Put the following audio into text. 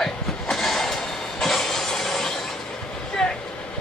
Shit!